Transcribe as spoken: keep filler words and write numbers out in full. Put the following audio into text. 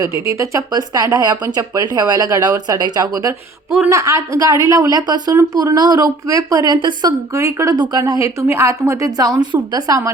होते. तिथं चप्पल स्टँड आहे, आपण चप्पल ठेवायला गडावर चढायच्या अगोदर. पूर्ण आत गाडी लावल्यापासून पूर्ण रोपवेपर्यंत सगळीकडे दुकान आहे. तुम्ही आतमध्ये जाऊन सुद्धा सामान.